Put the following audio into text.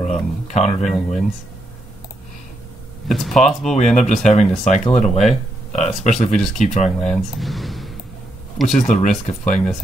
Countervailing Winds. It's possible we end up just having to cycle it away, especially if we just keep drawing lands, which is the risk of playing this